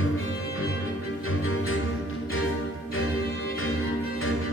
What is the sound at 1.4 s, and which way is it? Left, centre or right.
Music, left.